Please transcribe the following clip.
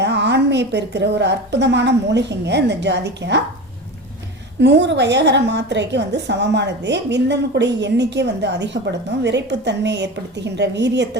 ஆண்மையை பெருக்கிற ஒரு அற்புதமான மூலிகைங்க இந்த ஜாதிக்காய். 100 வயகர மாத்திரைக்கு வந்து சமமானது. விந்தணுக்குடைய எண்ணிக்கை வந்து அதிகப்படுத்தும், விரைப்புத்தன்மையை ஏற்படுத்துகின்ற வீரியத்தை